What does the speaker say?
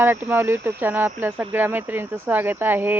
मराठी माऊली YouTube channel आपल्या सगळ्या मैत्रिणींचं स्वागत आहे.